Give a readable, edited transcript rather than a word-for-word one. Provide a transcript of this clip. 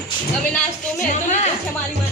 અમે નાસ્તો મેં તો લીધો છે મારી.